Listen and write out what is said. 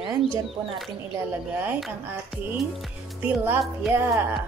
Ayan, dyan po natin ilalagay ang ating tilapia.